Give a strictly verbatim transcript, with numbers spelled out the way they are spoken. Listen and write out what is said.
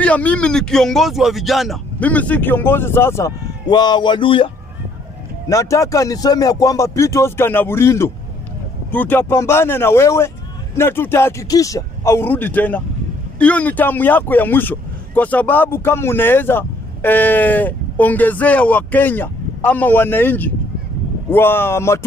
Pia mimi ni kiongozi wa vijana, mimi si kiongozi sasa wa Waluya. Nataka niseme ya kwamba Peter Oscar Nabulindo, tutapambana na wewe na tutahakikisha aurudi tena. Hiyo ni tamu yako ya mwisho, kwa sababu kama unaweza eh, ongezea Wakenya ama wananchi wa matu